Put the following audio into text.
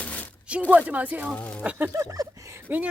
신고하지 마세요. 아, 진짜. 왜냐.